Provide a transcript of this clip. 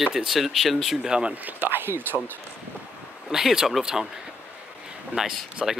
Det er et sjældent syn, det her, mand. Der er helt tomt. Den er helt tom lufthavn. Nice. Så er der ikke.